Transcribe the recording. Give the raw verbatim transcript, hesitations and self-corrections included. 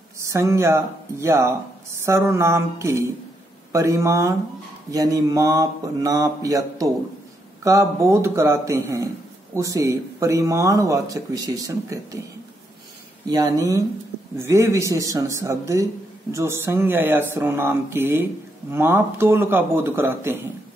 संज्ञा या सर्वनाम के परिमाण यानी माप, नाप या तोल का बोध कराते हैं उसे परिमाणवाचक विशेषण कहते हैं। यानी वे विशेषण शब्द जो संज्ञा या सर्वनाम के माप तोल का बोध कराते हैं।